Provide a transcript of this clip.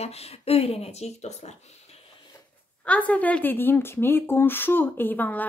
Öyrənəcəyik dostlar. Az əvvəl dediyim kimi qonşu eyvanlar.